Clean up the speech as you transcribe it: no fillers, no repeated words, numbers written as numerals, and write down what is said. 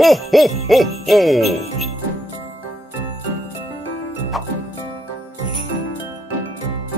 Ho, ho, ho, ho!